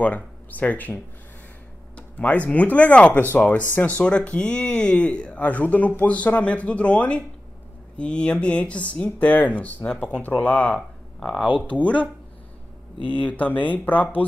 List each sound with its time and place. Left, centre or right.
0.0 s speech: left
2.0 s speech: centre
11.1 s speech: centre
11.6 s speech: left